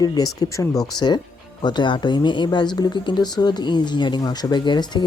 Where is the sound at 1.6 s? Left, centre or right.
Centre.